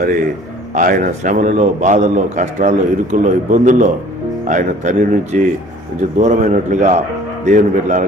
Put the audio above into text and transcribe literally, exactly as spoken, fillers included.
మరి ఆయన శ్రమలలో, బాధల్లో, కష్టాల్లో, ఇరుకుల్లో, ఇబ్బందుల్లో ఆయన తండ్రి నుంచి కొంచెం దూరమైనట్లుగా దేవుని బిడ్డలారా.